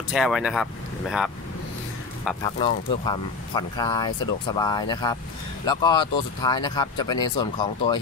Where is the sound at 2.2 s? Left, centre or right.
Centre.